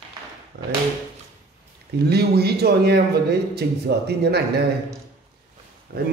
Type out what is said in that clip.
Đấy. Thì lưu ý cho anh em về cái chỉnh sửa tin nhắn ảnh này. Đấy.